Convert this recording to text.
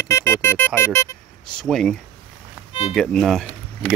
And forth in a tighter swing, we're getting